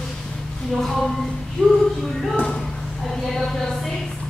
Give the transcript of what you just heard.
You know how cute you look at the end of your six.